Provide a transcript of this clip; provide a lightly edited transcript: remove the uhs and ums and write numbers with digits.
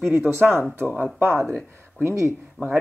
Spirito Santo, al Padre. Quindi magari